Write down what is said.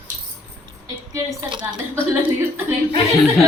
ఎక్కడ ఇస్తారు గాంధారపల్లిలో తీస్తారు.